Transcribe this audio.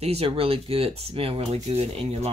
These are really good, smell really good in your laundry.